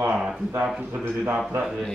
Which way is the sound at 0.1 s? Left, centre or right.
Centre.